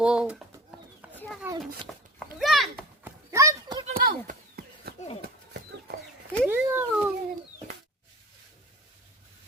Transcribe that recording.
Run! Run!